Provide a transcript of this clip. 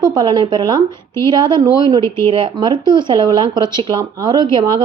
பலனை பெறலாம். தீராத நோய் நொடி தீர மருத்துவ செலவுலாம் குறைச்சிக்கலாம். ஆரோக்கியமாக.